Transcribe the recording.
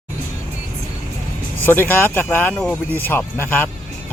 สวัสดีครับจากร้าน OBD Shop นะครับ